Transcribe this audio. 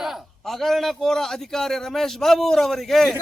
ಹಗರಣಕೋರ ಅಧಿಕಾರಿ ರಮೇಶ್ ಬಾಬುರವರಿಗೆ.